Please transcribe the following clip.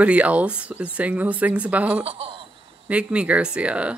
Else is saying those things about. Make me Garcia.